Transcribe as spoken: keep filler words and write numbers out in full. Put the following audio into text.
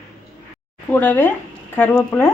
கூடவே கருவேப்பிலை.